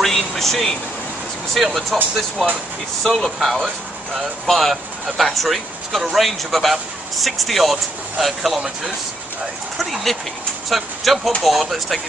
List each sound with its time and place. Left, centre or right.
0.0 s a sound: centre
1.5 s speech: centre
3.0 s speech: centre
8.5 s speech: centre
9.8 s speech: centre